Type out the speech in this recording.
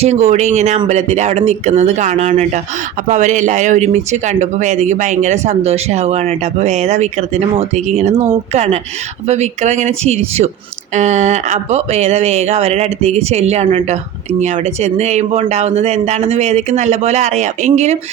കൂടി ഇങ്ങനെ അമ്പലത്തിൽ അവിടെ നിൽക്കുന്നത് കാണുകയാണ് കേട്ടോ. അപ്പോൾ അവരെല്ലാവരും ഒരുമിച്ച് കണ്ടപ്പോൾ വേദയ്ക്ക് ഭയങ്കര സന്തോഷമാവുകയാണ് കേട്ടോ. അപ്പോൾ വേദ വിക്രത്തിന്റെ മുഖത്തേക്ക് ഇങ്ങനെ നോക്കുകയാണ്. അപ്പോൾ വിക്രം ഇങ്ങനെ ചിരിച്ചു. അപ്പോൾ വേദ വേഗം അവരുടെ അടുത്തേക്ക് ചെല്ലുകയാണ് കേട്ടോ. ഇനി അവിടെ ചെന്ന് കഴിയുമ്പോൾ ഉണ്ടാവുന്നത് എന്താണെന്ന് വേദയ്ക്ക് നല്ലപോലെ അറിയാം. എങ്കിലും.